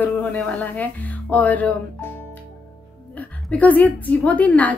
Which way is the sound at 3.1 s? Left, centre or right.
Centre.